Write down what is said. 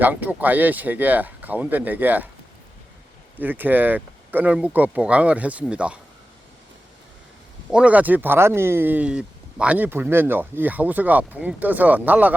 양쪽 가에 3개, 가운데 4개 이렇게 끈을 묶어 보강을 했습니다. 오늘같이 바람이 많이 불면요, 이 하우스가 붕 떠서 날아가.